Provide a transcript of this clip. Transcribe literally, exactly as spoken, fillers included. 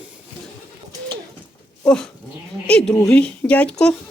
О, і другий дядько.